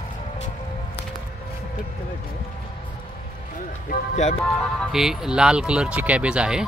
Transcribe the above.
ही लाल कलरची कॅबेज आहे.